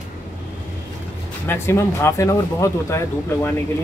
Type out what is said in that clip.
Maximum half an hour बहुत होता है धूप लगवाने के लिए।